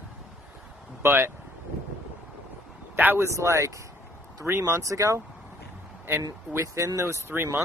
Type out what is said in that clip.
But that was like 3 months ago, and within those 3 months,